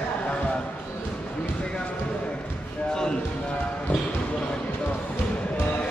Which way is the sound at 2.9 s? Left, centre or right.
Centre.